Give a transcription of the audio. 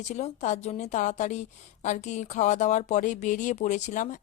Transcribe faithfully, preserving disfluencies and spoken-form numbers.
ছিল, তার জন্যে তাড়াতাড়ি আর কি খাওয়া দাওয়ার পরেই বেরিয়ে পড়েছিলাম।